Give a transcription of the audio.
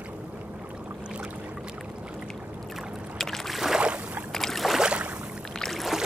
(no speech)